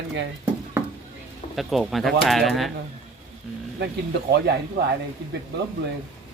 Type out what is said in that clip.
ไง ตะโกกมาทักทายแล้วฮะ นั่งกินตะขอใหญ่ที่หายเลยกินเป็ดเบิ่มเลย